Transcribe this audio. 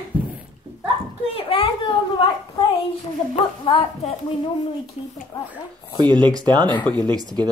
Luckily it landed on the right place. There's a bookmark that we normally keep it like that. Put your legs down and put your legs together.